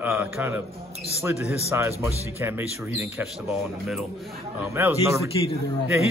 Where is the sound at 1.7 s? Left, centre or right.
Centre.